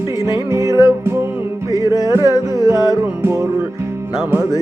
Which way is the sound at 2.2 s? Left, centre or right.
Left.